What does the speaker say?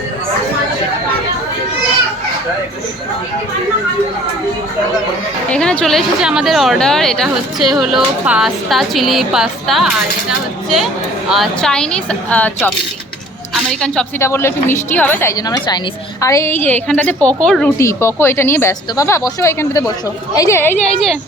এখানে চলে এসেছে আমাদের অর্ডার। এটা হচ্ছে হলো pasta, chilli pasta, আর এটা হচ্ছে চাইনিজ চপসি। আমেরিকান চপসিটা বললে একটু মিষ্টি হবে, তাই জন্য আমরা চাইনিজ। আর এই যে এখানটাতে পকোর রুটি, পকো এটা নিয়ে ব্যস্ত। বাবা বসো, এখানটাতে বসো। এই যে এই যে এই যে।